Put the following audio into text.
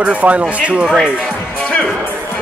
Quarterfinals 2 of 8. 2.